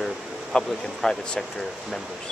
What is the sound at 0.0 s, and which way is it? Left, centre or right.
Speech, centre.